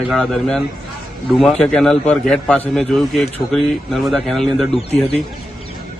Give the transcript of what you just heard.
ગાળા દરમિયાન Duma canal પર ગેટ પાસે મેં જોયું કે એક છોકરી નર્મદા કેનલની અંદર ડૂબતી હતી.